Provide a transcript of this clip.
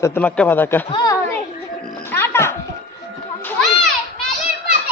Tatamakka padaka.